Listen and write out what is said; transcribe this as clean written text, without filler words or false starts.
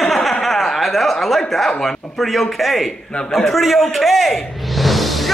I like that one. I'm pretty okay. Not bad. I'm pretty okay.